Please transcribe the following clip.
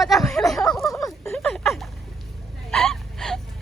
จะไปแล้ว